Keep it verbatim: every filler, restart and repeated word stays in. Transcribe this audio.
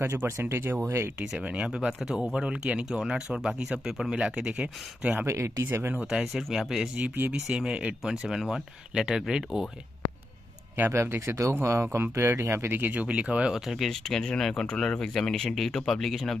का जो परसेंटेज है वो है एटी सेवन। यहाँ पे बात करते हैं ओवरऑल की, यानी कि ऑनर्स और बाकी सब पेपर मिला के देखें तो यहाँ पे एटी सेवन होता है सिर्फ। यहाँ पे S G P A भी सेम है, eight point seven one, letter grade O है। यहाँ पे आप देख सकते हो कंपेयर्ड, यहाँ पे देखिए जो भी लिखा हुआ है, author and controller of examination, date of publication of।